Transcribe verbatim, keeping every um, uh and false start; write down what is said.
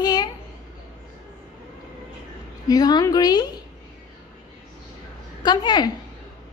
Here. You hungry? Come here.